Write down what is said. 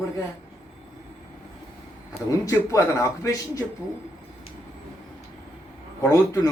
అతను గురించి చెప్పు, అతని ఆక్యుపేషన్ చెప్పు. కులవృత్తి.